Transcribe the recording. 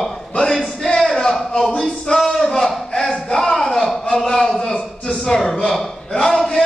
But instead, we serve as God allows us to serve. And I don't care.